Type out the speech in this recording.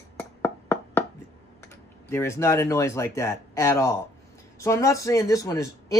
There is not a noise like that at all. So I'm not saying this one is